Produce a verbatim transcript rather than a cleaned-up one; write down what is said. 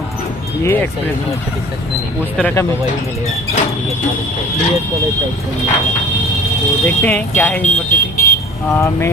ये express university सच में नहीं उस तरह का वही मिलेगा B S college B S college type का मिलेगा। तो देखते हैं क्या है यूनिवर्सिटी। मैं।